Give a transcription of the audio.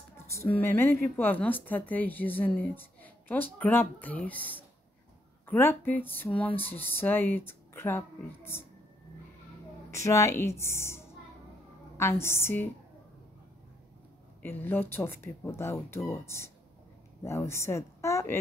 Many people have not started using it. Just grab this. Grab it once you saw it, grab it. Try it and see a lot of people that will do what? That will say, ah,